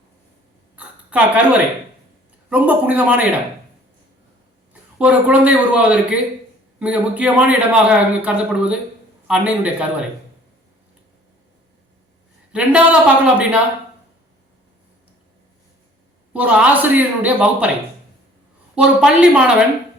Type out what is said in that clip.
கருவறை ரொம்ப புனிதமான இடம். ஒரு குழந்தை உருவாவதற்கு மிக முக்கியமான இடமாக அங்கு கருதப்படுவது அன்னையினுடைய கருவறை. ரெண்டாவதாக பார்க்கலாம் அப்படின்னா ஒரு ஆசிரியரினுடைய வகுப்பறை. ஒரு பள்ளி மாணவன்.